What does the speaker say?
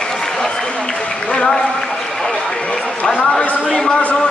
Vielen Dank. Mein Name ist Uli Maso.